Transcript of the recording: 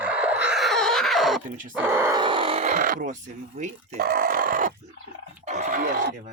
Тимчасово попросимо вийти. Вежливо.